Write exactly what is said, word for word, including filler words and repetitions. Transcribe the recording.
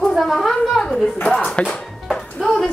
子様ハンバーグですが、はい、どうで